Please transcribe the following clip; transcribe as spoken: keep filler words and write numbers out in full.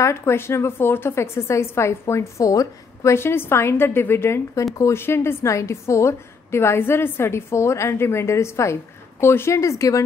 Start question number fourth of exercise five point four. Question is find the dividend when quotient is ninety-four, divisor is thirty-four and remainder is five. Quotient is given.